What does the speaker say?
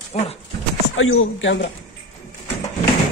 അയ്യോ ക്യാമറ.